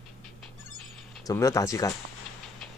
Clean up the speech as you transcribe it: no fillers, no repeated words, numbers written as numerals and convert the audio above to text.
怎么没有打击感？